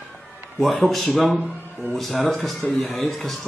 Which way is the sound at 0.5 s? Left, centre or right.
Centre.